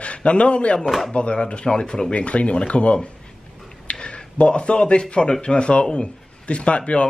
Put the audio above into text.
Now normally I'm not that bothered, I just normally put it away and clean it when I come home. But I saw this product and I thought, oh, this might be all